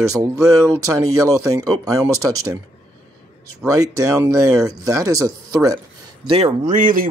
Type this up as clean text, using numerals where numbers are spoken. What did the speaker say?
There's a little tiny yellow thing. Oh, I almost touched him. It's right down there. That is a thrip. They are really,